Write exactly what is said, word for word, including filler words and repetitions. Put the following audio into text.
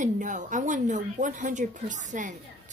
No, I want to know one hundred percent.